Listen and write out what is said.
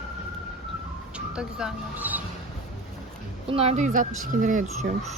Çok da güzeller. Bunlar da 162 liraya düşüyormuş.